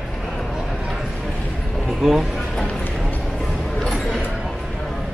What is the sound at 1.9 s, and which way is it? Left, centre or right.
Speech, centre.